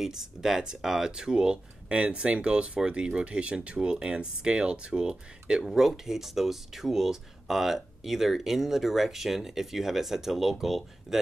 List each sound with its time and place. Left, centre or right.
0.0 s speech: centre
5.6 s speech: centre